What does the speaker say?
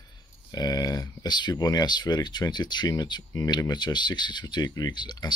SVBONY aspheric 23 millimeter 62 degrees.